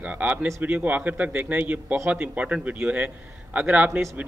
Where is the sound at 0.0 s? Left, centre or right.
Right.